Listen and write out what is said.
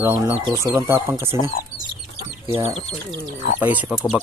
Brown lang, pero sobrang tapang kasi niya. Kaya napaisip ako baka.